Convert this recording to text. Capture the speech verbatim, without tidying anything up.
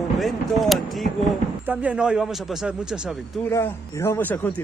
Convento antiguo. También hoy vamos a pasar muchas aventuras y vamos a continuar.